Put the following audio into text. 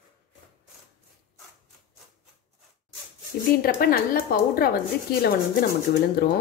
இப்படின்றப்ப நல்ல பவுடராக வந்து கீழே வந்து நமக்கு விழுந்துரும்.